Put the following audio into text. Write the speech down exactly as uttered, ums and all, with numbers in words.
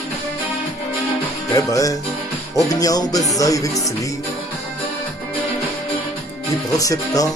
Тебе обняв без зайвих слів і прошептав.